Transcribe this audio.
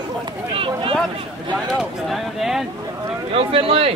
Dan. Go Finley.